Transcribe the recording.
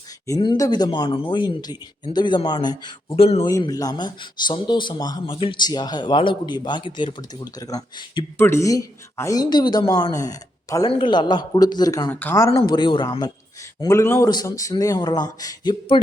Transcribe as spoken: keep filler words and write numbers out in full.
எந்த விதமான நோயின்றி, எந்த விதமான உடல் நோயும் இல்லாமல் சந்தோஷமாக மகிழ்ச்சியாக வாழக்கூடிய பாக்கியத்தை ஏற்படுத்தி கொடுத்துருக்கிறான். இப்படி ஐந்து விதமான பலன்கள் அல்லாஹ் கொடுத்ததற்கான காரணம் ஒரே ஒரு அமல். உங்களுக்கெல்லாம் ஒரு சந்தேகம் வரலாம், எப்படி?